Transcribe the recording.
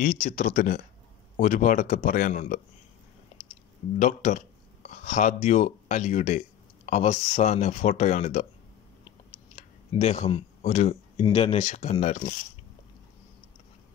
ഈ ചിത്രത്തിന് ഒരുപാടൊക്കെ പറയാനുണ്ട്. ഡോക്ടർ ഹാദിയോ അലിയുടെ അവസാന ഫോട്ടോയാണിത്. ഇദ്ദേഹം ഒരു ഇന്തോനേഷ്യക്കാരനായിരുന്നു.